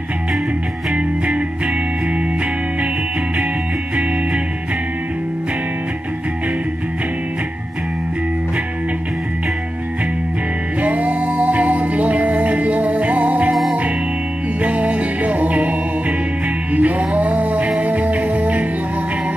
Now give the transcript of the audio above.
Lord, Lord, Lord, Lord, Lord, Lord, Lord.